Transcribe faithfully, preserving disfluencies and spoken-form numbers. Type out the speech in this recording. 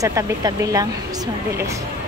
Sa tabi-tabi lang, mas mabilis.